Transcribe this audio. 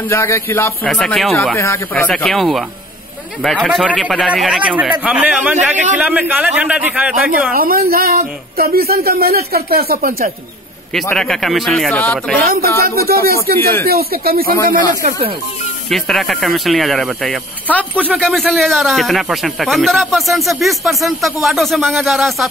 झा के खिलाफ ऐसा क्यों हुआ? ऐसा क्यों हुआ? बैठक छोड़ के पदाधिकारी क्यों गए? हमने अमन झा के खिलाफ में काला झंडा दिखाया था। क्यों? अमन झा कमीशन का मैनेज करते हैं सब पंचायत में। किस तरह का कमीशन लिया जाता है बताइए? ग्राम पंचायत में जो भी स्कीम चलती है उसके कमीशन का मैनेज करते हैं। किस तरह का कमीशन लिया जा रहा है बताइए आप? सब कुछ में कमीशन लिया जा रहा है। कितना परसेंट तक? 15% से 20% तक वार्डों से मांगा जा रहा है।